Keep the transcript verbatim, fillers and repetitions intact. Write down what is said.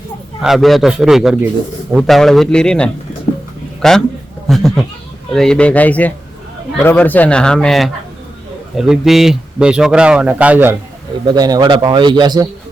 આ બે તો શરૂ કરી દીધું, ઉતાવળ એટલી રહી ને કા, એટલે એ બે ખાય છે, બરોબર છે ને. સામે રિદ્ધિ, બે છોકરાઓ અને કાજલ, એ બધા એને વડાપાવ આવી ગયા છે.